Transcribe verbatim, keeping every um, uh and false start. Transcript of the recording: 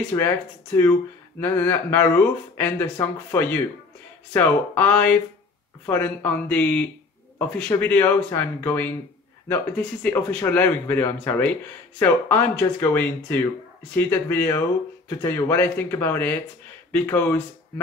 React to no, no, no, Marouf and the song For You. So I've fallen on the official video, so I'm going, no, this is the official lyric video, I'm sorry. So I'm just going to see that video to tell you what I think about it, because